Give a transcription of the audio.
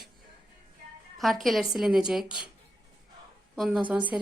Parkeler silinecek. Ondan sonra.